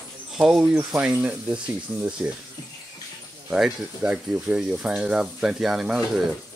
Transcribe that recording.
How you find the season this year? Right? Like you find it have plenty of animals here.